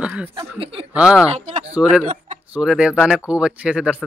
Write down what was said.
हाँ, सूर्य देवता ने खूब अच्छे से दर्शन।